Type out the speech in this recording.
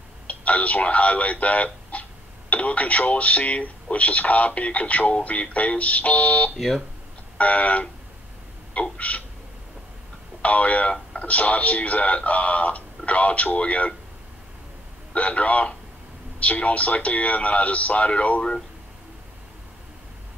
I just want to highlight that. I do a Control C, which is copy, Control V, paste. Yep. And, oops. Oh yeah. So I have to use that draw tool again. That draw. So you don't select it again, and then I just slide it over.